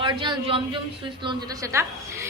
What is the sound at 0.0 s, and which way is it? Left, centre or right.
A woman's voice, centre.